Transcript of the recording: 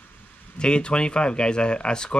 Ticket 25, guys. I scored.